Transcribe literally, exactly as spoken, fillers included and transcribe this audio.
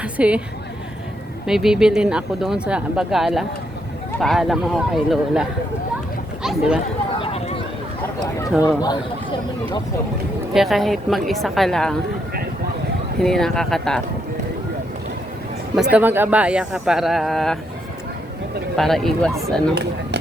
Kasi may bibilin ako doon sa Bagala. Paalam ako kay Lola. Di ba? So, kaya kahit mag-isa ka lang, hindi nakakatakot. Basta mag-abaya ka para para iwas ano.